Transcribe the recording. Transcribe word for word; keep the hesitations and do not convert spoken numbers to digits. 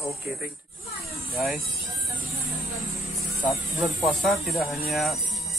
Oke, thank you. Guys, saat bulan puasa tidak hanya.